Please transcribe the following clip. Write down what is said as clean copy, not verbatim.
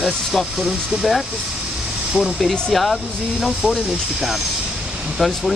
Esses corpos foram descobertos, foram periciados e não foram identificados. Então eles foram